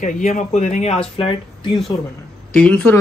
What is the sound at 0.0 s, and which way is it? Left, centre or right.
A man's voice, left.